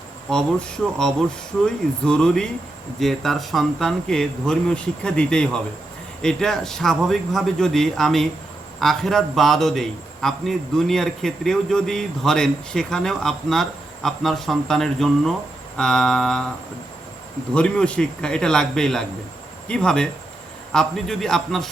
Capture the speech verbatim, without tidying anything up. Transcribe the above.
অবশ্য অবশ্যই জরুরি যে তার সন্তানকে ধর্মীয় শিক্ষা দিতেই হবে। এটা স্বাভাবিকভাবে যদি আমি আখেরাত বাদও দেই, আপনি দুনিয়ার ক্ষেত্রেও যদি ধরেন, সেখানেও আপনার আপনার সন্তানের জন্য ধর্মীয় শিক্ষা এটা লাগবেই লাগবে। কিভাবে? আপনি যদি আপনার